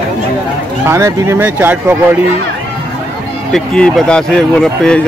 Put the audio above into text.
खाने पीने में चाट पकौड़ी, टिक्की, बतासे, गोलगप्पे।